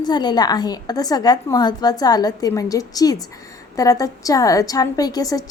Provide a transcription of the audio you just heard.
झालेलं आहे. आता सगळ्यात महत्त्वाचं आलं ते म्हणजे चीज. तर आता छानपैकी असं.